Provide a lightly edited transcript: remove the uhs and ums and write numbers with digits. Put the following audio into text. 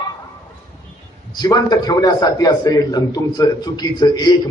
जिवंत ठेवण्यासाठी असेल आणि तुमचं चुकीचं एक.